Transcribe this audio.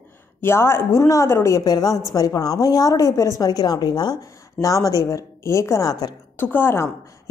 யார் குருநாதருடைய பேர் தான் ஸ்மரிப்பான். அவன் யாருடைய பேரை ஸ்மரிக்கிறான் அப்படின்னா நாமதேவர், ஏகநாதர், துகாராம்.